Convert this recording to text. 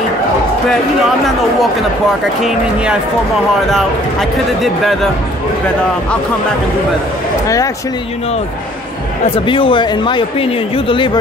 But, you know, I'm not no walk in the park. I came in here, I fought my heart out. I could have did better, but I'll come back and do better. I actually, you know, as a viewer, in my opinion, you deliver.